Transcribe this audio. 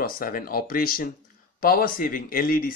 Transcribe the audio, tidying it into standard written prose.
7 operation, power saving LED